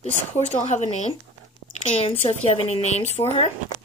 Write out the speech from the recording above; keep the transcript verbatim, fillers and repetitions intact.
This horse don't have a name, and so if you have any names for her,